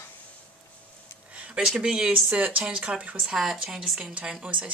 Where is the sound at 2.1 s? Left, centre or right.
Right; by 4.1 s centre.